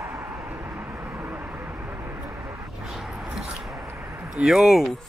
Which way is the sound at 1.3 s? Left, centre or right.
Right.